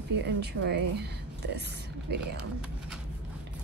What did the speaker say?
Hope you enjoy this video.